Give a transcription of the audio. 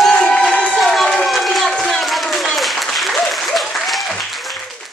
Thank you so much for coming out tonight. Have a good night.